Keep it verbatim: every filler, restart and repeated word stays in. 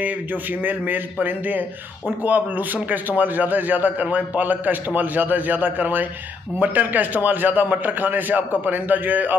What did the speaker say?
जो female male परिंदे हैं उनको आप लहसुन का इस्तेमाल ज़्यादा से ज़्यादा करवाएं, पालक का इस्तेमाल ज़्यादा से ज़्यादा करवाएं, मटर का इस्तेमाल ज़्यादा, मटर खाने से आपका परिंदा जो है।